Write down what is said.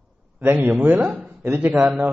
දැන් යොමු වෙලා යෙදිච්ච කාරණාව.